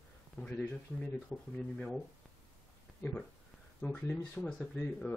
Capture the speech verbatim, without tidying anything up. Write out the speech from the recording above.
Donc j'ai déjà filmé les trois premiers numéros. Et voilà. Donc l'émission va s'appeler euh,